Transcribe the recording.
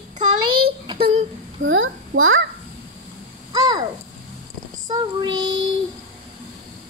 Carly, huh? What? Oh, sorry.